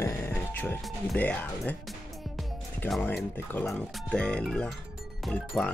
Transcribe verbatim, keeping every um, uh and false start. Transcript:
Cioè ideale, praticamente con la Nutella, il pane.